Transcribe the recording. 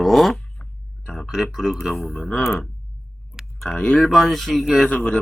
자, 그래프를 그려보면은, 자, 1번 식에서.